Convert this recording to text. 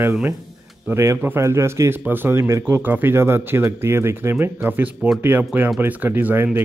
में। तो rare profile जो है इसकी पर्सनली मेरे को काफ़ी ज़्यादा अच्छी लगती है देखने में, काफ़ी स्पोर्टी आपको यहाँ पर इसका डिज़ाइन।